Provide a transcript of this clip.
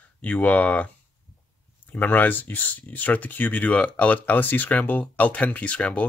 You memorize, you start the cube, you do a LSC scramble, L10P scramble.